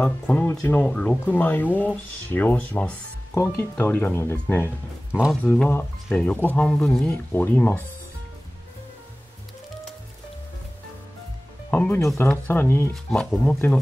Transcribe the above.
このうちの6枚を使用します。この切った折り紙をですね、まずは横半分に折ります。半分に折ったらさらに、表の